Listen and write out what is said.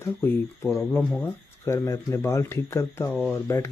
था, कोई प्रॉब्लम होगा। खैर मैं अपने बाल ठीक करता और बैठ।